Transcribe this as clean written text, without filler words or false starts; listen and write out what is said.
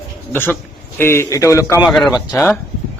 দর্শক, এটা হলো কামাগারের বাচ্চা।